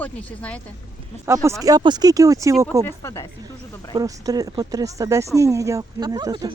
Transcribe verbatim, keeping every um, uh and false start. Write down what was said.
Охотничі, знаєте? А по, ск- а по скільки оці Ці по око? триста десять, дуже добре. По триста десять. Ні, ні, дякую, не то.